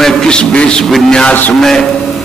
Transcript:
किस वेश विन्यास में।